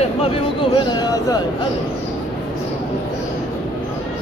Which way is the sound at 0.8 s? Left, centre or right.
Centre.